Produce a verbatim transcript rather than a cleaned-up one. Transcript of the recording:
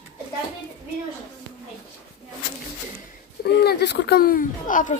Ne descurcăm.